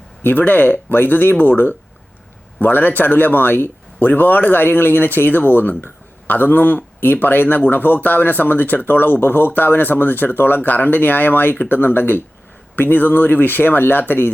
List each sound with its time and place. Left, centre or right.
0.2 s speech: left